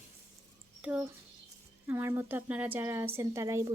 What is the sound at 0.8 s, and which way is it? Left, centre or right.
A woman's voice, centre.